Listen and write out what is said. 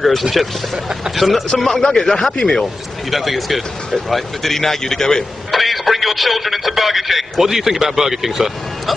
Burgers and chips. Some nuggets, a Happy Meal. You don't think it's good, right? But did he nag you to go in? Please bring your children into Burger King. What do you think about Burger King, sir?